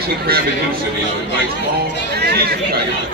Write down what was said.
Crab in Houston invites all.